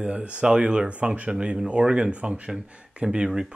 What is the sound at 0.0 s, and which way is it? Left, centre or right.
Speech, right.